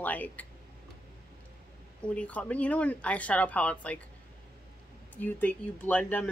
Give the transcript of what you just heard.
Like, what do you call it? But you know when eyeshadow palettes, like, you blend them.